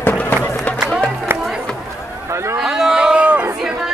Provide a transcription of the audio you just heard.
Hello everyone. Hello. My name is Yaman.